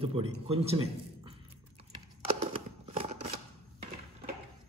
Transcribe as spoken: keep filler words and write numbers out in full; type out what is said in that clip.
పొడి కొంచెమే.